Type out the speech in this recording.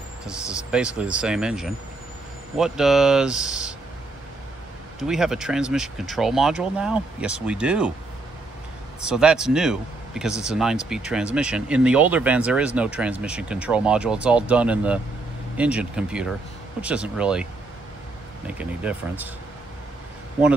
Because it's basically the same engine. Do we have a transmission control module now? Yes, we do. So that's new because it's a 9-speed transmission. In the older vans, there is no transmission control module. It's all done in the engine computer, which doesn't really make any difference. One of